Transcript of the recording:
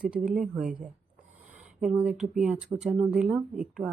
City দিলেই হয়ে যায়। এর মধ্যে একটু পেঁয়াজ কুচানো দিলাম, একটু।